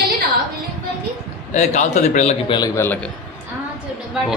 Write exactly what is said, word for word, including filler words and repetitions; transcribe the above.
ఏ కాలుతుంది ఇప్పుడు, వెళ్ళకి ఇప్పుడు వెళ్ళకి వెళ్ళకి. ఆ, చూడు.